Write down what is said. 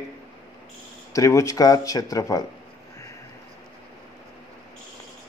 त्रिभुज का क्षेत्रफल।